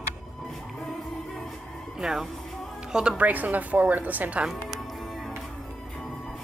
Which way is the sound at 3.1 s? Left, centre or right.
Right.